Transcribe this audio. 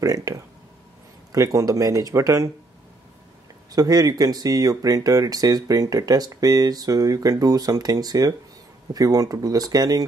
Printer. Click on the manage button. So here you can see your printer. It says printer test page. So you can do some things here if you want to do the scanning.